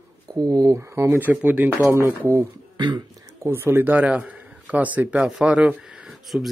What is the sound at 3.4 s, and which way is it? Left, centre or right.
A man's voice, right.